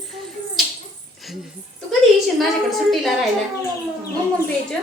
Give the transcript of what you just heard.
तू कधी येशील माझ्याकडे सुट्टीला राहायला? मग प्यायचं.